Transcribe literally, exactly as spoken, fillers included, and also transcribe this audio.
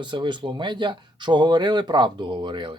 Все вийшло в медіа, що говорили, правду говорили.